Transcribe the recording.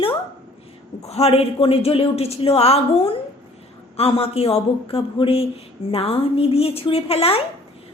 ঘরের কোণে জ্বলে উঠেছিল আগুন, আমাকে অবজ্ঞা ভরে না নিভিয়ে ছুঁড়ে ফেলায়।